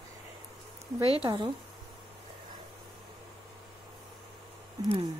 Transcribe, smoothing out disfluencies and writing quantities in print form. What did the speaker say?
Wait, Aru.